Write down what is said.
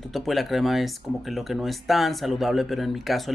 Totopo y la crema es como que lo que no es tan saludable, pero en mi caso.